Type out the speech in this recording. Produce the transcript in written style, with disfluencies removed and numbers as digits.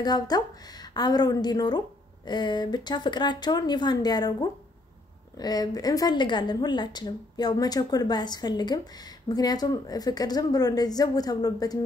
ተጋብተው አብረው እንዲኖሩ፣ ብቻ ፍቅራቸውን ይፋ እንዲያደርጉ እንፈልጋለን ሁላችንም። ያው መቸኮል ባያስፈልግም፣ ምክንያቱም ፍቅር ዝም ብሎ እንደዚህ ዘው ተብሎበት።